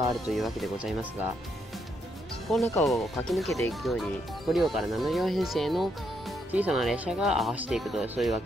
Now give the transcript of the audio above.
あるというわけでございますが、そこの中を駆け抜けていくように、5両から7両編成の小さな列車が走っていくと、そういうわけ。